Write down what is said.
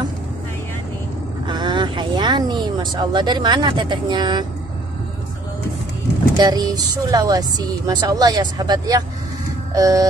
Hayani. Ah, Hayani, Masya Allah. Dari mana tetehnya? Sulawesi. Dari Sulawesi. Masya Allah ya sahabat ya.